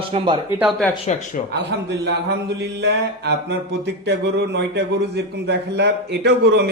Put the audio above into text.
10 নম্বর, এটাও তো 100 100। আলহামদুলিল্লাহ আলহামদুলিল্লাহ। আপনার প্রত্যেকটা গরু, 9টা গরু যেরকম দেখালাম, এটাও গরু আমি।